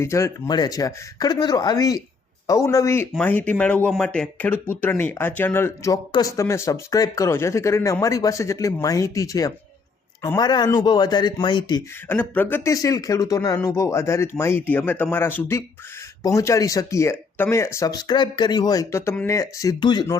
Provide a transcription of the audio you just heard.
Result મળે છે. ખેડૂત મિત્રો, આવી અવનવી માહિતી મેળવવા માટે ખેડૂત પુત્રની આ ચેનલ ચોક્કસ તમે સબસ્ક્રાઈબ કરો, જેથી કરીને અમારી પાસે જેટલી માહિતી છે, અમારા અનુભવ આધારિત માહિતી અને પ્રગતિશીલ ખેડૂતોના અનુભવ આધારિત માહિતી અમે તમારા સુધી પહોંચાડી શકીએ. તમે સબસ્ક્રાઈબ કરી હોય તો તમને સીધું જ.